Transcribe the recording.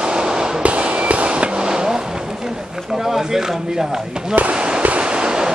No, yo tiraba así. Las miras ahí.